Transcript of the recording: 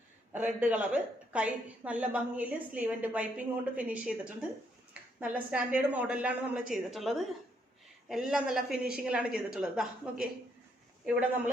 Red colour കൈ നല്ല ഭംഗിയിൽ സ്ലീവിന്റെ പൈപ്പിംഗ് കൊണ്ട് ഫിനിഷ് ചെയ്തിട്ടുണ്ട്. നല്ല സ്റ്റാൻഡേർഡ് മോഡലിലാണ് നമ്മൾ ചെയ്തിട്ടുള്ളത്. എല്ലാം നല്ല ഫിനിഷിങ്ങിലാണ് ചെയ്തിട്ടുള്ളത്. ദാ നോക്കിയേ, ഇവിടെ നമ്മൾ.